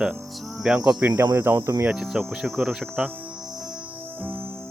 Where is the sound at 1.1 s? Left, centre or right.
Right.